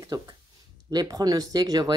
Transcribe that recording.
TikTok. Les pronostics, je vois.